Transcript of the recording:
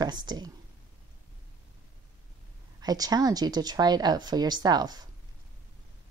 Interesting. I challenge you to try it out for yourself.